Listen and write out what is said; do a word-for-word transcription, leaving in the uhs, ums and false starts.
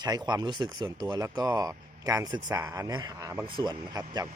ใช้ความรู้สึกส่วนตัวแล้วก็การศึกษาเนื้อหาบางส่วนนะครับจาก